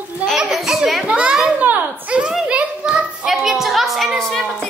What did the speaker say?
En een zwembad. Een zwembad. Heb je een terras en een zwembad.